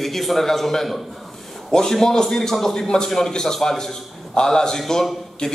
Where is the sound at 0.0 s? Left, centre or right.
Centre.